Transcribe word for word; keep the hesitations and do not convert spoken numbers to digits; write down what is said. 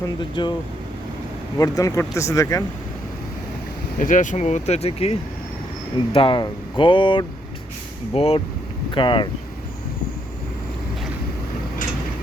সৌন্দর্য বর্ধন করতেছে দেখেন। এটা সম্ভবত এটা কি the god boat car.